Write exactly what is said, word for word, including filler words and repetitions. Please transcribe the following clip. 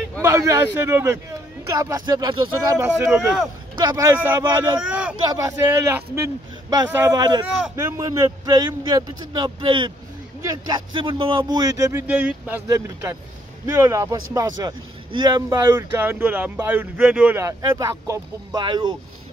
M pa vle al Sendomeng. M ka pase Plato Santral, m al Sendomeng. M ka pase Savanette, m ka pase Elasmine, m al Savanette. Men mwen renmen peyi m, gen pitit nan peyi m. M gen kat timoun manman mouri depi de uit mas de mil kat. Men yo la, pòch machan. Yè m ba youn karant dola, m ba youn ven dola. E pa kòb pou m ba yo.